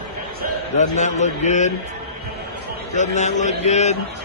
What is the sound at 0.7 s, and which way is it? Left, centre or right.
Speech, centre.